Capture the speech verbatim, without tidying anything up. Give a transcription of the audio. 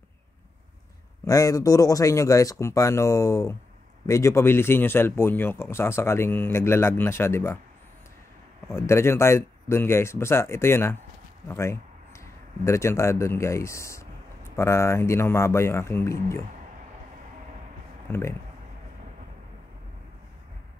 Ngayon, ituturo ko sa inyo guys kung paano medyo pabilisin yung cellphone nyo kung sakaling naglalag na siya, di ba? O, diretso na tayo dun guys. Basta ito yun ha. Okay. Diretso na tayo dun guys. Para hindi na humaba yung aking video. Ano ba yun?